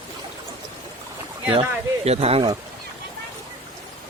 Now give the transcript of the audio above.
เดี๋ยวเคลียร์ทางก่อน